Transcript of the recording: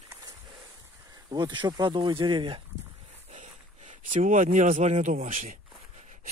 Вот еще плодовые деревья. Всего одни развалины дома нашли.